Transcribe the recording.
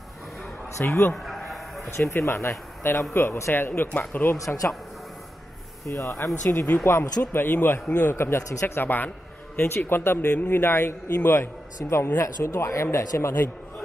Sấy gương ở trên phiên bản này, tay nắm cửa của xe cũng được mạ chrome sang trọng. Thì em xin review qua một chút về i10 cũng như cập nhật chính sách giá bán. Thì anh chị quan tâm đến Hyundai i10 xin vòng liên hệ số điện thoại em để trên màn hình.